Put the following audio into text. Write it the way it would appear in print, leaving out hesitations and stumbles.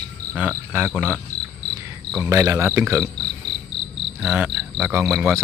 Đó, lá của nó. Còn đây là lá tứng khửn. Đó, bà con mình quan sát.